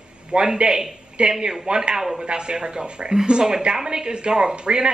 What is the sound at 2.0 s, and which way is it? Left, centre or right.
Speech, centre.